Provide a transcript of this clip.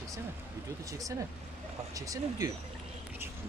Çeksene. Videoda çeksene. Bak çeksene videoyu.